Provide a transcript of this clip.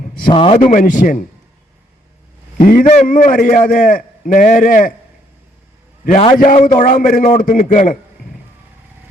സാധു മനുഷ്യൻ ഇതൊന്നും അറിയാതെ നേരെ രാജാവ് തൊഴാൻ വരുന്നോടത്ത് നിൽക്കുകയാണ്.